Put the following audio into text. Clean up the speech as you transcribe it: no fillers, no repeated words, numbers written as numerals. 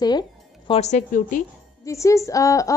Shade Forsake Beauty. This is a